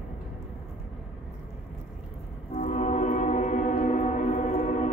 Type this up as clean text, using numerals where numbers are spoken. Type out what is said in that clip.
(no speech)